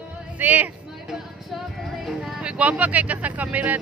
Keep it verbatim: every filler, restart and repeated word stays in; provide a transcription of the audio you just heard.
Sis. Uy, gwapa kay ka sa camera.